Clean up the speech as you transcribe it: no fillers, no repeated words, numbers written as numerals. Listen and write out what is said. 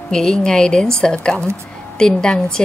Nghĩ ngay đến Sở Cẩm, tin đăng.